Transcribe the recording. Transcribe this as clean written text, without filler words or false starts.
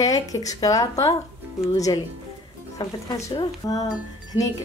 كيك شوكولاتة وجلي. خلينا نفتحها شوف. Wow، هنيك.